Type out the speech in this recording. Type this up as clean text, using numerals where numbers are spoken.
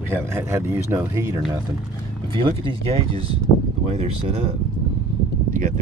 We haven't had to use no heat or nothing. If you look at these gauges, the way they're set up, you got the